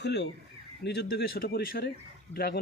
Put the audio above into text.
হলেও নিজ উদ্যোগে ছোট পরিসরে ড্রাগন।